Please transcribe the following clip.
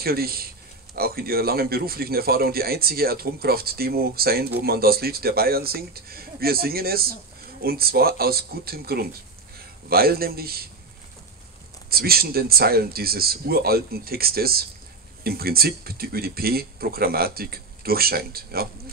Sicherlich auch in Ihrer langen beruflichen Erfahrung die einzige Atomkraft-Demo sein, wo man das Lied der Bayern singt. Wir singen es und zwar aus gutem Grund, weil nämlich zwischen den Zeilen dieses uralten Textes im Prinzip die ÖDP-Programmatik durchscheint. Ja.